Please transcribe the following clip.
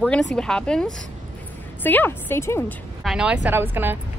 We're gonna see what happens. So yeah, stay tuned. I know I said I was gonna